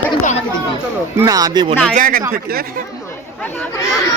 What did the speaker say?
না দেবো না, যা এখান থেকে।